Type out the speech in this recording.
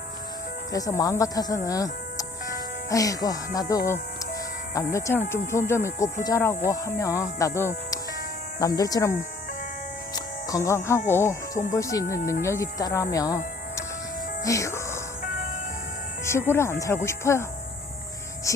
그래서 마음 같아서는 아이고 나도 남들처럼 좀 돈 좀 있고 부자라고 하면 나도 남들처럼 건강하고 돈 벌 수 있는 능력이 있다라면 아이고 시골에 안 살고 싶어요.